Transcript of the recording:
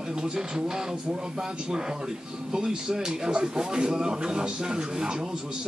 And was in Toronto for a bachelor party. Police say as the bars let out early Saturday, Jones was.